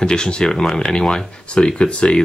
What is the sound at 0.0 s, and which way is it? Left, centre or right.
Speech, centre.